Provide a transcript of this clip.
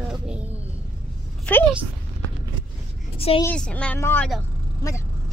Finish. So here's my mother. Mother.